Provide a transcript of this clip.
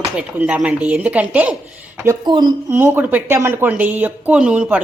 పెట్టుకుందామండి. ఎందుకంటే ఎక్కువ మూకుడు పెట్టామనుకోండి ఎక్కువ నూనె పడుతుంది.